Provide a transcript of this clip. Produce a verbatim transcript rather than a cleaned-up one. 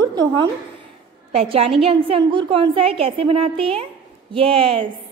तो हम पहचानेंगे अंग से अंगूर कौन सा है, कैसे बनाते हैं? यस।